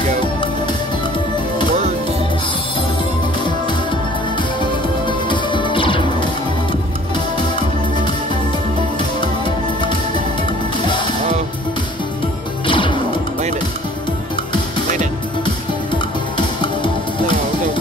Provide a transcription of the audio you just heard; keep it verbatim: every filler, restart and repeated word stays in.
Go. Words. Oh. Land it. Land it. No, don't.